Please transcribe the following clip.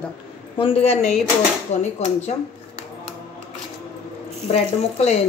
ముందుగా నెయ్యి పోసుకొని కొంచెం బ్రెడ్ ముక్కలు.